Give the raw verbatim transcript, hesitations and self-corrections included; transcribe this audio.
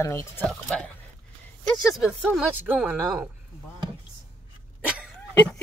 I need to talk about. It's just been so much going on. Bonnets.